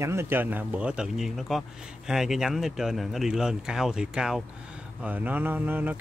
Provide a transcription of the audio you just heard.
Nhánh ở trên nè, bữa tự nhiên nó có hai cái nhánh ở trên nè, nó đi lên cao thì cao, nó.